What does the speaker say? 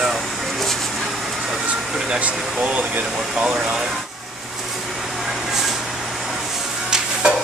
So I'll just put it next to the coal to get more color on it.